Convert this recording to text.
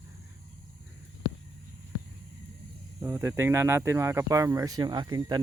So titingnan natin mga ka-farmers yung aking tanim.